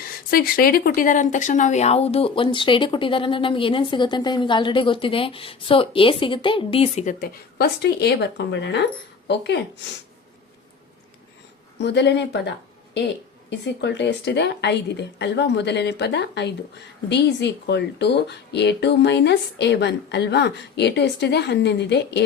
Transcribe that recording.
So ಈಗ ಶ್ರೇಣಿ ಕೊಟ್ಟಿದ್ದಾರೆ ಅಂದ ತಕ್ಷಣ ನಾವು ಯಾವುದು ಒಂದು ಶ್ರೇಣಿ ಕೊಟ್ಟಿದ್ದಾರೆ ಅಂದ್ರೆ ನಮ್ಗೆ ಏನೇನು ಸಿಗುತ್ತೆ ಅಂತ ನಿಮ್ಗೆ ಆಲ್ರೆಡಿ ಗೊತ್ತಿದೆ. ಸೊ ಎ ಸಿಗುತ್ತೆ, ಡಿ ಸಿಗುತ್ತೆ. First A ಬರ್ಕೊಂಡ್ಬಿಡೋಣ. ಓಕೆ, ಮೊದಲನೇ ಪದ A is equal to ಎಷ್ಟಿದೆ? ಐದಿದೆ ಅಲ್ವಾ? ಮೊದಲನೇ ಪದ 5. D is equal to a two minus a one ಅಲ್ವಾ? ಎ ಟು ಎಷ್ಟಿದೆ? 11 ಇದೆ. ಎ.